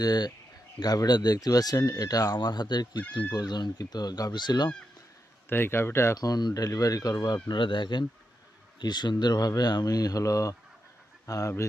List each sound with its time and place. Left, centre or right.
0.0 s speech: left
5.5 s speech: left
6.1 s speech: left
8.8 s speech: left